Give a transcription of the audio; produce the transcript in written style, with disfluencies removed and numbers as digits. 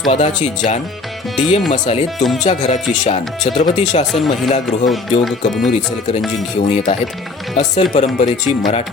स्वादाची जान, DM मसाले, तुमच्या घराची शान. छत्रपती शासन महिला गृह उद्योग, कबनूर, इचलकरंजी घेऊन येत आहेत अस्सल परंपरेची मराठी.